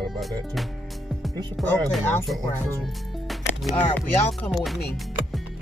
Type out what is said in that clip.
About that too. Just surprise me. Okay, I'll surprise you. All right, we all coming with me.